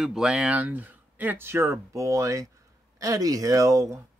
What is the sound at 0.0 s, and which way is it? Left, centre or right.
Speech, centre.